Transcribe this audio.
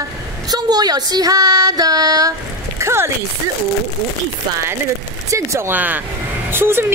中国有嘻哈的克里斯吴亦凡那个建总啊，出生。